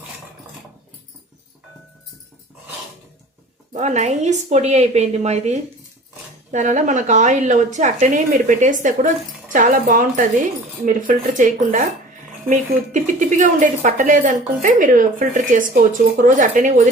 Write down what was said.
బాగా నైస్ పొడి అయిపోయింది మా ఇది. దానివల్ల మనకు ఆయిల్లో వచ్చి అట్టనే మీరు పెట్టేస్తే కూడా చాలా బాగుంటుంది. మీరు ఫిల్టర్ చేయకుండా, మీకు తిప్పి తిప్పిగా ఉండేది పట్టలేదు అనుకుంటే మీరు ఫిల్టర్ చేసుకోవచ్చు. ఒకరోజు అట్టనే.